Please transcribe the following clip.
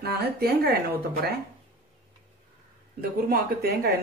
நான் தேங்காய் எண்ணெய் ஊற்ற போகிறேன். இந்த குருமாவுக்கு தேங்காய் எண்ணெய்.